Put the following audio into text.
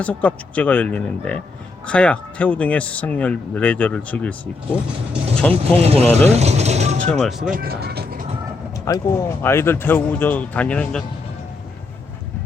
해솔각 축제가 열리는데 카약, 태우 등의 수상 레저를 즐길 수 있고 전통 문화를 체험할 수가 있다. 아이고, 아이들 태우고 저 다니는 저.